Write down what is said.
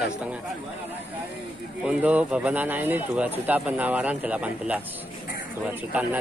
Setengah. Untuk babon anak ini 2 juta, penawaran 18. 2 juta.